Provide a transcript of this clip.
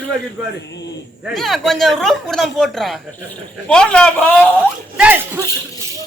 பாரு. ஏன் கொஞ்சம் ரூம் கூட தான் போட்டுறான். போலாமா? டேய்.